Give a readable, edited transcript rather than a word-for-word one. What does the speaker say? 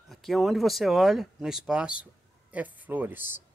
Aqui onde você olha no espaço é flores.